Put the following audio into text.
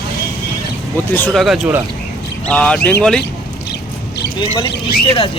3200 টাকা জোড়া। আর Bengali? Bengali crested আছে।